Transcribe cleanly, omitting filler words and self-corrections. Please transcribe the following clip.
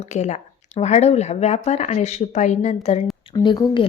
केला, वाढवला. व्यापार आणि शिपाई नंतर निघून गेला.